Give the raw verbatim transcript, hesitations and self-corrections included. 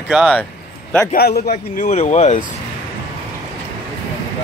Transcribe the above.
Guy. That guy looked like he knew what it was.